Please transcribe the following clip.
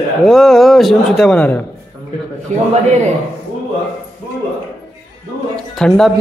ओ शिवम चुत्या बना रहा है। ठंडा।